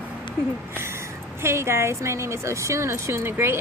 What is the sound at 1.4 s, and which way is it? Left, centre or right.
A woman's voice, right.